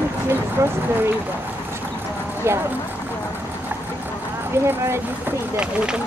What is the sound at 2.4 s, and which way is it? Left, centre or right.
Speech, right.